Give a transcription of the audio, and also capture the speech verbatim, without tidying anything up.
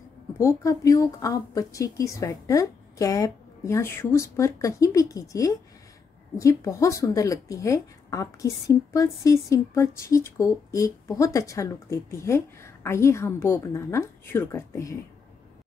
बो का प्रयोग आप बच्चे की स्वेटर, कैप या शूज़ पर कहीं भी कीजिए, ये बहुत सुंदर लगती है। आपकी सिंपल सी सिंपल चीज को एक बहुत अच्छा लुक देती है। आइए हम बो बनाना शुरू करते हैं।